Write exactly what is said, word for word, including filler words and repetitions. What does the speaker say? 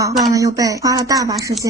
乱了又背，花了大把时间。